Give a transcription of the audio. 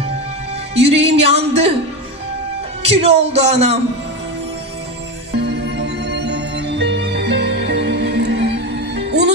Yüreğim yandı, kül oldu anam.